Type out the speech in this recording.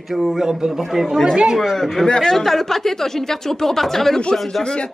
Tu veux ouvrir un peu de pâté. Et du coup, Et t'as le pâté, toi, Jennifer, tu peux repartir avec le pot si tu veux.